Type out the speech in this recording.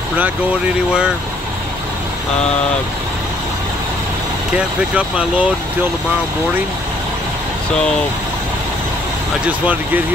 We're not going anywhere. Can't pick up my load until tomorrow morning. So I just wanted to get here.